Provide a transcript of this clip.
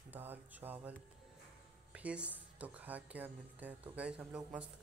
दाल चावल फिश। तो खा के मिलते हैं। तो गाइस हम लोग मस्त।